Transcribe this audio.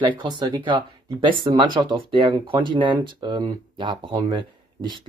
Vielleicht Costa Rica die beste Mannschaft auf deren Kontinent. Ja, brauchen wir nicht.